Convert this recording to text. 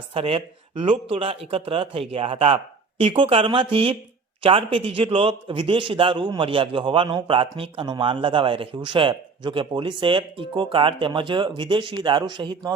સ્થળે લોકટોળા એકત્ર થઈ ગયા હતા. ઇકો કારમાંથી 4 પેટી જેટલો વિદેશી દારૂ મળી આવ્યો હોવાનું પ્રાથમિક અનુમાન લગાવાઈ રહ્યું છે. જોકે પોલીસે ઇકો કાર તેમજ વિદેશી દારૂ સહિતનો